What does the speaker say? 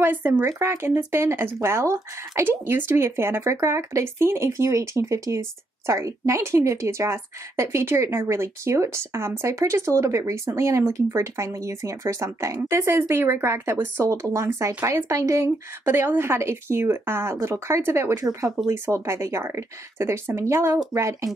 Was some rickrack in this bin as well. I didn't used to be a fan of rickrack, but I've seen a few 1950s dress that feature it and are really cute. So I purchased a little bit recently and I'm looking forward to finally using it for something. This is the rickrack that was sold alongside bias binding, but they also had a few little cards of it which were probably sold by the yard. So there's some in yellow, red, and